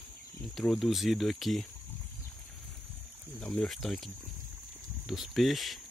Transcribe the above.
Introduzido aqui no meus tanques dos peixes.